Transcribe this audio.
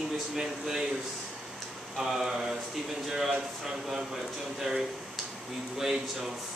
English men players are Steven Gerrard, Frank Lampard, John Terry, with wage of